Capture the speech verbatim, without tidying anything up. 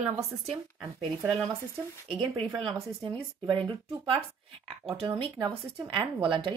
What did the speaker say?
Nervous system and peripheral nervous system. Again, peripheral nervous system is divided into two parts, autonomic nervous system and voluntary.